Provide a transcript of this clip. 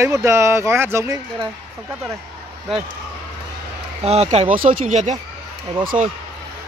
Lấy một gói hạt giống đi, đây này, xong cắt ra đây. Đây. Cải bó xôi chịu nhiệt nhé. Cải bó xôi.